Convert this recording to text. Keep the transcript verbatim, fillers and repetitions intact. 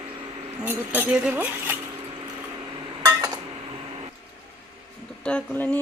দুধটা দিয়ে দেব। দুধটা গুলে নিয়ে।